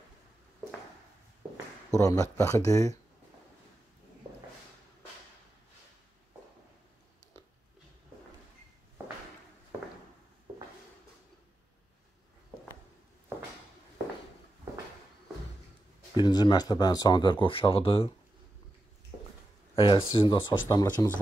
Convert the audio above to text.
Bura mətbəxidir. Birinci mərtəbənin sanitar qovşağıdır. Əgər sizin də satışda əmlakınız